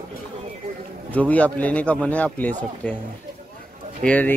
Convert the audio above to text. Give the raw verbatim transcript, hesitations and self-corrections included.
जो भी आप लेने का मन है आप ले सकते हैं। ये।